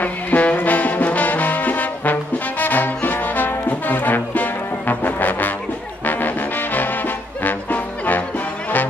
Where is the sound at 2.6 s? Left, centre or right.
Left.